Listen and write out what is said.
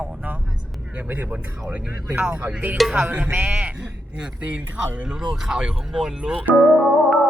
เนาะ ยังไม่ถึงบนเขาเลยยังตีน เอา เขาอยู่ ตีนเขาเลยแม่ เนี่ยตีนเขาอยู่เลยลูกโดนเขาอยู่ข้างบนลูก